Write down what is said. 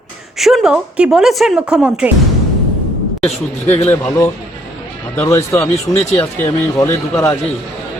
শুনবো কি বলেছেন মুখ্যমন্ত্রী। শুধরে গেলে ভালো, আদারওয়াইজ তো আমি শুনেছি আজকে আমি হলে ঢোকার আগেই।